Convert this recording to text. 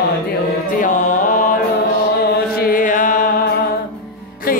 Niu txiv os lub siab. Qhia.